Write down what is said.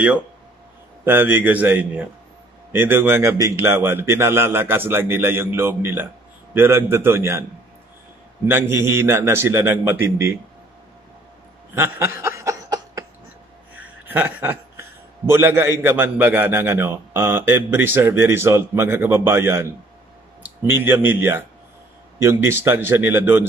Sabi ko sa inyo, itong mga biglawan, pinalalakas lang nila yung loob nila. Pero ang totoo niyan, nanghihina na sila ng matindi. Bulagain ka man baga ng every survey result, mga kababayan, milya-milya, yung distansya nila doon.